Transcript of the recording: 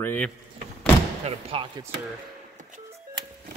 Kind of pockets are.